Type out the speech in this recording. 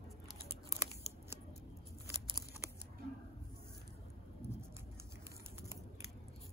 (no speech)